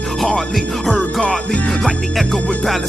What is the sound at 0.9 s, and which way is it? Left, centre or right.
Music, centre.